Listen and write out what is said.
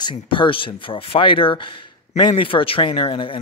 Person, for a fighter, mainly for a trainer and